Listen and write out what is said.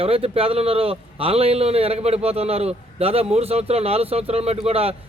ఎవరైతే పేదలు ఉన్నారో ఆన్లైన్లోనే వెనకబడిపోతున్నారు. దాదాపు 3 సంవత్సరాలు 4 సంవత్సరాల మట్టి కూడా.